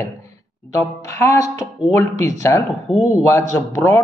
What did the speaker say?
The first old peasant who was brought.